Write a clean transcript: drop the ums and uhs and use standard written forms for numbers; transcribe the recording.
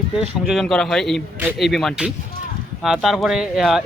সংযোজন করা হয় এই বিমানটি। তারপরে।